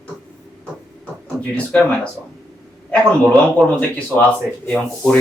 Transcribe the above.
Z square minus one. এখন বলো, অঙ্কর মধ্যে কিছু আছে? এই অঙ্ক করে।